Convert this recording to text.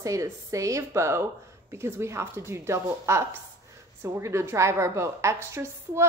Say to save bow because we have to do double ups. So we're going to drive our bow extra slow.